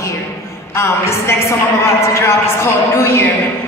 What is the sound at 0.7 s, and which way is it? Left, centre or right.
A woman's voice, left.